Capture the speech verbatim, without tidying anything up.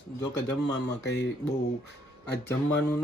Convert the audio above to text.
જો કે જમવામાં કંઈ બહુ આજ જમવાનું.